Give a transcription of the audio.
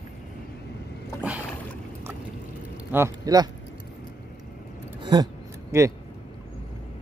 Ah, ila. Okay.